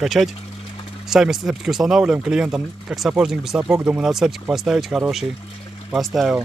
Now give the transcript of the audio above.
Качать. Сами септики устанавливаем клиентам, как сапожник без сапог, думаю, надо септик поставить хороший. Поставил.